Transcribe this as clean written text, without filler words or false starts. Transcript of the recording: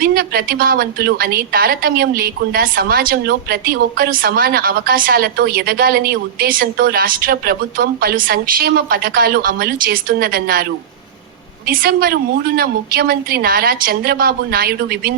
విభిన్న ప్రతిభావంతులు అనే తారతమ్యం లేకుండా సమాజంలో ప్రతి ఒక్కరు సమాన అవకాశాలతో ఎదగాలనే ఉద్దేశంతో రాష్ట్ర ప్రభుత్వం పలు సంక్షేమ పథకాలు అమలు చేస్తున్నదన్నారు. డిసెంబరు 3న ముఖ్యమంత్రి నారా చంద్రబాబు నాయుడు విభిన్న.